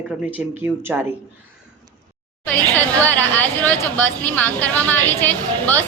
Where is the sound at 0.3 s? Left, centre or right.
Centre.